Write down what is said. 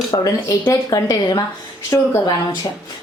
પાવડરને airtight કન્ટેનરમાં store કરવાનો છે.